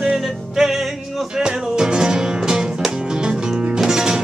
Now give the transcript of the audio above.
Le tengo celo.